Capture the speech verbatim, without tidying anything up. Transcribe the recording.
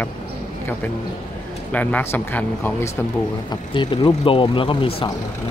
ก็เป็น แลนด์มาร์คสำคัญของอิสตันบูลนะครับที่เป็นรูปโดมแล้วก็มีเสา